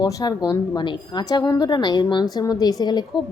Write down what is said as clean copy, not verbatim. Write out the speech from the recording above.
কষার গন্ধ, মানে কাঁচা গন্ধটা না এই মাংসের মধ্যে এসে গেলে খুব।